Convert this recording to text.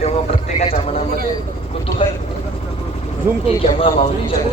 तेव्हा प्रत्येकाच्या मनामध्ये कुतूहल की केव्हा माऊलीच्या.